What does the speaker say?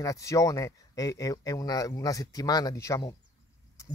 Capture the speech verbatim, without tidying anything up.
È, è, è una, una settimana, diciamo,